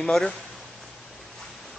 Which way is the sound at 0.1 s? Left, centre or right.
Centre.